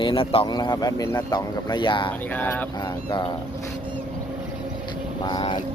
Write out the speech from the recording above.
นี่น้าต๋องนะครับแอดมินน้าต๋องกับน้ายา สวัสดีครับ ก็ มา